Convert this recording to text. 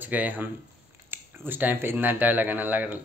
गए हम। उस टाइम पे इतना डर